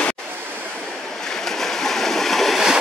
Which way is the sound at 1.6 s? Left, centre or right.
Centre.